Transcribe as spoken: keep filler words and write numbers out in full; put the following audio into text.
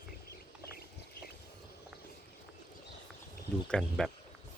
ดูกันแบบ